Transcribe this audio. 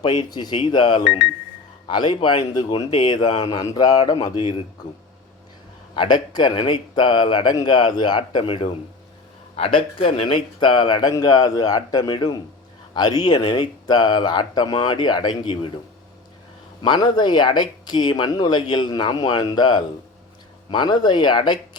பயிற்சி செய்தாலும் அலைபாய்ந்து கொண்டேதான் அன்றாடம் அது இருக்கும். அடக்க நினைத்தால் அடங்காது ஆட்டமிடும். அடக்க நினைத்தால் அடங்காது ஆட்டமிடும். அறிய நினைத்தால் ஆட்டமாடி அடங்கிவிடும். மனதை அடக்கி மண்ணுலகில் நாம் வாழ்ந்தால், மனதை அடக்கி.